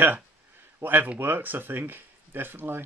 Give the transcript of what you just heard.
Yeah, whatever works, I think. Definitely.